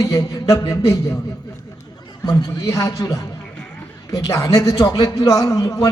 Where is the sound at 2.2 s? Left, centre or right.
Left.